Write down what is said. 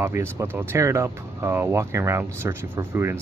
Obvious, but they'll tear it up, walking around searching for food and